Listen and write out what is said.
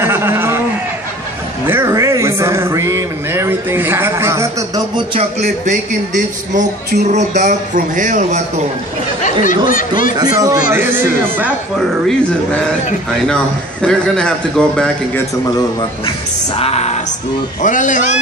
You know? They're ready, with some cream and everything. They got the double chocolate bacon dip smoked churro dog from hell, vato. Hey, those people That sounds are sitting delicious. Back for a reason, man. I know. We're gonna have to go back and get some of those, vato. Sas, dude. Órale,